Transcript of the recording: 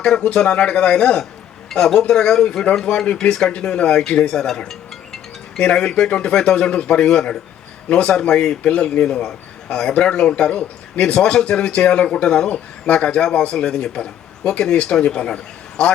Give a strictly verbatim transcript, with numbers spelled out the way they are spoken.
పక్కన కూర్చొని అన్నాడు కదా ఆయన, భూపతిరావు గారు, if you don't want, you please continue I T I sir అన్నాడు. నేను I will pay twenty five thousand for you అన్నాడు. No sir, my పిల్లలు నేను అబ్రాడ్లో ఉంటారు, నేను సోషల్ సర్వీస్ చేయాలనుకుంటున్నాను, నాకు ఆ జాబ్ అవసరం లేదని చెప్పాను. ఓకే, నీ ఇష్టం అని చెప్పి అన్నాడు. ఆ.